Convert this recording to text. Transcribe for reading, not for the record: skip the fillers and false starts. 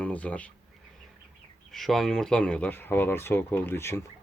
Var. Şu an yumurtlamıyorlar. Havalar soğuk olduğu için.